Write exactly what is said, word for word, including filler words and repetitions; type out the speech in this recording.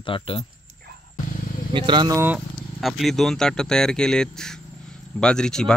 ताटं. मित्रांनो, आपली दोन ताटं तयार केलेत. बाजरीची.